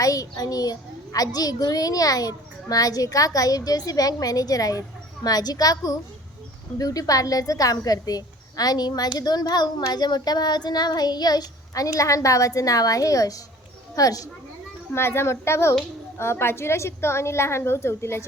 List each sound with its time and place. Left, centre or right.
0.0 s a child's voice: left
9.1 s child singing: left
11.9 s a child's voice: left
14.9 s a woman's voice: left